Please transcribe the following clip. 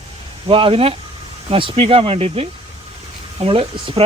അപ്പോൾ അതിനെ നശിപ്പിക്കാൻ വേണ്ടിയിട്ട് നമ്മൾ സ്പ്രേ.